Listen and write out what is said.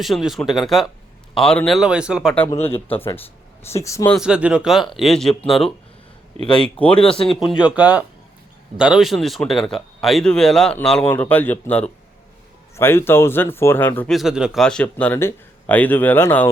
విషయం తీసుకుంటే కనుక 6 నెలల వయసు గల పట్టాపుంజుగా చెప్తారు ఫ్రెండ్స్. 6 మంత్స్గా దీని యొక్క ఏజ్ చెప్తున్నారు. ఇక ఈ కోడి రసంగి పుంజు యొక్క ధర విషయం తీసుకుంటే కనుక 5,400 రూపాయలు చెప్తున్నారు. 5,400 రూపీస్గా దీని యొక్క కాస్ట్ చెప్తున్నారండి. 5,400.